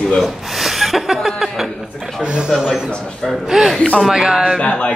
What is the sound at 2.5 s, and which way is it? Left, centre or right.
Speech, centre.